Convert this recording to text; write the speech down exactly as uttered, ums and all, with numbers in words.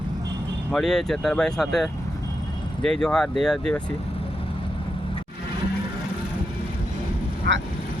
મળીએ ચૈતરભાઈ સાથે. જય જોહાર, જય આદિવાસી.